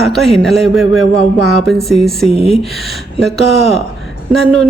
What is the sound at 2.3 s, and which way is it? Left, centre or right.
Speech, left.